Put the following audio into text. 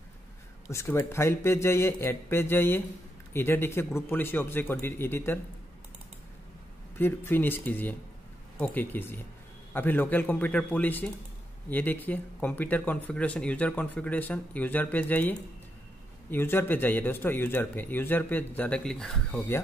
उसके बाद फाइल पे जाइए, ऐड पे जाइए, इधर देखिए group policy object editor, फिर फिनिश कीजिए, ओके कीजिए। अभी local computer policy, ये देखिए computer configuration, user configuration, user पे जाइए, यूजर पे जाइए दोस्तों, यूजर पे ज़्यादा क्लिक हो गया।